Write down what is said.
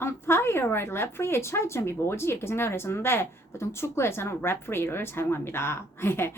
Umpire와 referee의 차이점이 뭐지? 이렇게 생각을 했었는데 보통 축구에서는 referee를 사용합니다.